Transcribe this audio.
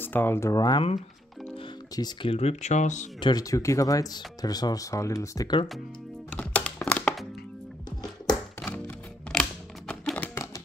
Install the RAM, G.Skill Ripjaws, 32 gigabytes. There's also a little sticker.